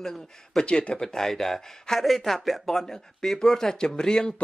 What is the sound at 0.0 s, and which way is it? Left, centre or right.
Speech, centre.